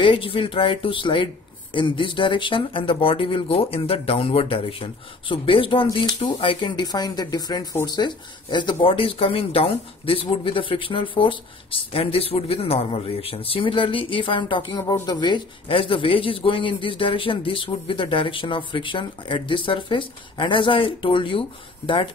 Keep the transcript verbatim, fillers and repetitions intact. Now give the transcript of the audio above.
Wedge will try to slide in this direction and the body will go in the downward direction. So based on these two, I can define the different forces. As the body is coming down, this would be the frictional force and this would be the normal reaction. Similarly, if I am talking about the wedge, as the wedge is going in this direction, this would be the direction of friction at this surface. And as I told you that